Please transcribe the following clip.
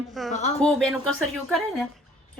ખૂબ એનું કસરિયું કરે ને.